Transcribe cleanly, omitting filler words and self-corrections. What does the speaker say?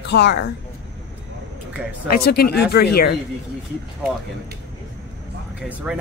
Car. Okay, so I took an Uber here. You keep talking. Okay, so right now.